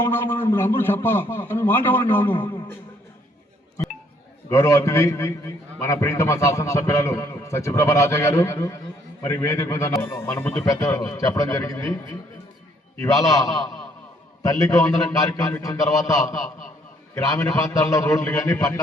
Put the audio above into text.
ఉండాలని మీరు అందరూ చెప్పాలా అని మాట ఇవ్వండి అందరూ. గౌరవ అతిథి మన ప్రీతమ శాసనసభ్యురాలు సత్యప్రభ రాజా గారు మరి వేదిక మీద మన ముందు పెద్ద చెప్పడం జరిగింది. ఇవాళ తల్లికి వందనం కార్యక్రమం ఇచ్చిన తర్వాత గ్రామీణ ప్రాంతాల్లో రోడ్లు కానీ పట్టణ